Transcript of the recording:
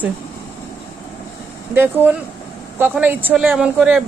দেখুন, কখনো ইচ্ছে হলে এমন করে।